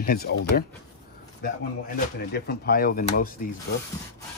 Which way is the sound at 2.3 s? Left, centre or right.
Left.